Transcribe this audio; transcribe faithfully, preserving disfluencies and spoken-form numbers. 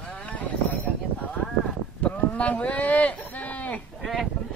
Tenang, we. Nih, eh.